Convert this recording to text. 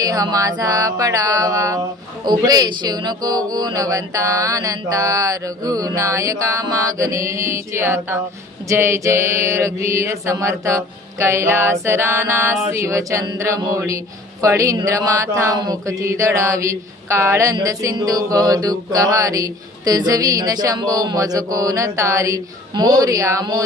माझा पडावा. उपेक्षू नको गुणवंता अनंता, रघुनायका मागणे हेची आता. जय जय रघुवीर समर्थ. कैलास राणा शिवचंद्र मोळी, फणींद्र माथा मुखती दडावी. काळंद सिंधू बहुदुःखहारी, तुझवीन शंभो मज कोण तारी. मोर्या.